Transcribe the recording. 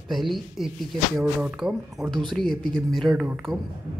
पहली apkpure.com और दूसरी apkmirror.com।